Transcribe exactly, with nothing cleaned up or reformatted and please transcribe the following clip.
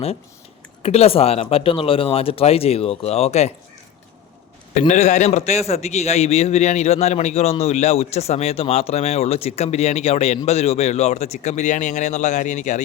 കിട്ടില്ല സാധനം. പറ്റുമെന്നുള്ളവരൊന്ന് വാങ്ങിച്ച് ട്രൈ ചെയ്ത് നോക്കുക. ഓക്കെ, പിന്നെ ഒരു കാര്യം പ്രത്യേകം ശ്രദ്ധിക്കുക, ഈ ബീഫ് ബിരിയാണി ഇരുപത്തിനാല് മണിക്കൂറൊന്നുമില്ല, ഉച്ച സമയത്ത് മാത്രമേ ഉള്ളൂ. ചിക്കൻ ബിരിയാണിക്ക് അവിടെ എൺപത് രൂപയേ ഉള്ളൂ. അവിടുത്തെ ചിക്കൻ ബിരിയാണി എങ്ങനെയെന്നുള്ള കാര്യം എനിക്കറിയാം.